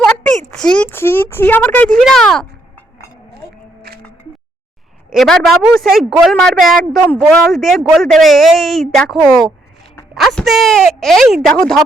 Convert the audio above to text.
পটি, ছি ছি ছি, আমার গায়ে দিবি না। এবার বাবু সেই গোল মারবে, একদম বল দিয়ে গোল দেবে। এই দেখো, আস্তে, এই দেখো ধপ।